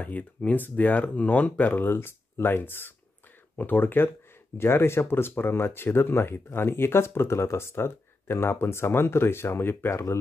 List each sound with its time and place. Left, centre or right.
0.0 s speech: left
1.8 s speech: left